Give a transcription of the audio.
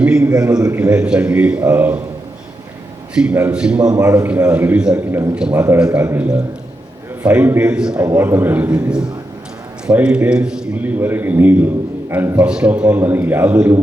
Swimming ಅನ್ನೋದಕ್ಕಿಂತ ಹೆಚ್ಚಾಗಿ, C, ನಾನು ಸಿನಿಮಾ ಮಾಡೋಕ್ಕಿಂತ, ರಿಲೀಸ್ ಆಗೋಕ್ಕಿಂತ ಮುಂಚೆ ಮಾತಾಡೋಕ್ಕಾಗಲಿಲ್ಲ. 5 ಡೇಸ್ ಆ ವಾಟರ್ನಲ್ಲಿ ಇದ್ದಿದ್ದು, 5 ಡೇಸ್ ಇಲ್ಲಿವರೆಗೆ ನೀರು. And first of all ನನಗೆ ಯಾವುದೇ ರೂಮ್.